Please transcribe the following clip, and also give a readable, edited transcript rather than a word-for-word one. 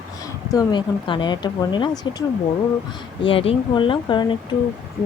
তো আমি এখন কানের একটা পরে নিলাম। আজকে একটু বড় ইয়াররিং পরলাম, কারণ একটু।